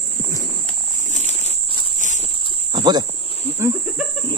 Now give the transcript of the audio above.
Apa teh?